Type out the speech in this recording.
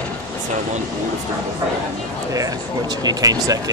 So I won the board of Yeah, which you came second.